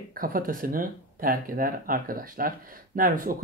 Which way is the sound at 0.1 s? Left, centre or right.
Right.